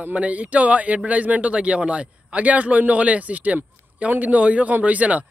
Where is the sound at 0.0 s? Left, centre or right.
Right.